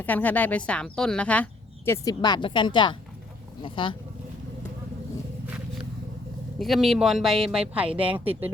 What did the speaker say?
กันค่ะได้ไป3ต้นนะคะ70 บาทเหมือนกันจ้ะ นะคะ นี่ก็มีบอนใบไผ่แดงติดไป